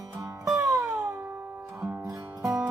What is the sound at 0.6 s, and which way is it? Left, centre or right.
Music, right.